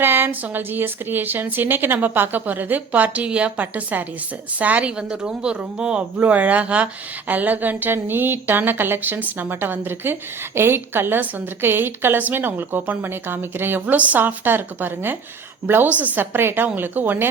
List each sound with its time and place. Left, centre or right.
0.0 s speech: right
13.8 s speech: right